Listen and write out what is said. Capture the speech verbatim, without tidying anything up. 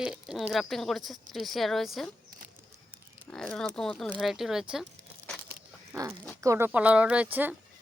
Grafting করেছে, ত্রিশিয়া রয়েছে, এগুলো নতুন নতুন ভ্যারাইটি রয়েছে। হ্যাঁ, কোডো পালারও রয়েছে।